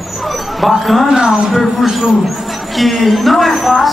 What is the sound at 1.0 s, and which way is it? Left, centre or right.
Speech, right.